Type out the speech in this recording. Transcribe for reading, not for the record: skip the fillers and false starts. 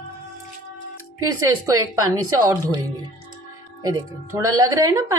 फिर से इसको एक पानी से और धोएंगे। ये देखिए थोड़ा लग रहा है ना पानी।